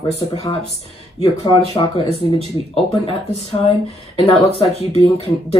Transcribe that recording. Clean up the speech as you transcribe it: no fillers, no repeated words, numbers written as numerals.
So perhaps your crown chakra is needed to be open at this time, and that looks like you being